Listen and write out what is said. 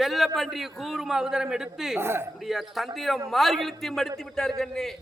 வெள்ள பன்றிய கூறுமா அவதாரம் எடுத்து தந்திரம் மார்கிழுத்தி மடித்து விட்டார் கண்ணே.